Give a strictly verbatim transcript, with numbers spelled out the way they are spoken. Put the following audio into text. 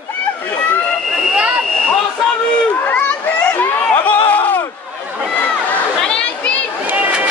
Vamos.